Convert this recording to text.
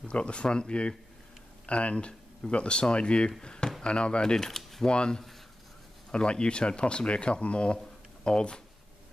We've got the front view and we've got the side view, and I've added one, I'd like you to add possibly a couple more of